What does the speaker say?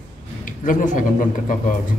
Lano sa kan don kata ka.